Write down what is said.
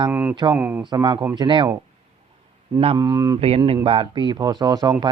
างช่องสมาคมชาแนล นำเหรียญ1 บาทปีพ.ศ.